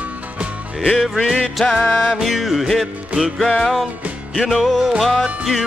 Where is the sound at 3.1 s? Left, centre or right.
Right.